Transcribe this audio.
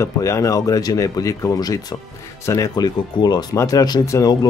Poljana ograđena je bodljikavom žicom, sa nekoliko kula osmatračnica na uglu.